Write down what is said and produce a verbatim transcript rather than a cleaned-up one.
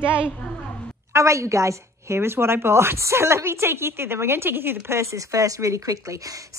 Day. All right, you guys, here is what I bought. So let me take you through them. I'm gonna take you through the purses first really quickly.